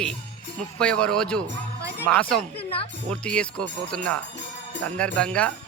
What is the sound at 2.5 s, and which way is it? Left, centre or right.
Music, left.